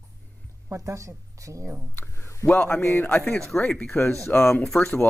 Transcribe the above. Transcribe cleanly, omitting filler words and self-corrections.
What does it to you? Well, I mean, I think it's great because, well, first of all,